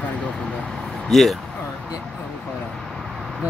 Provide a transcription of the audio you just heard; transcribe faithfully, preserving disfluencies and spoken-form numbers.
Trying to go from there. Yeah. Or yeah, what do you call that?